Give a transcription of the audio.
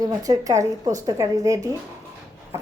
মাছের কারি, পোস্ত কারি রেডি।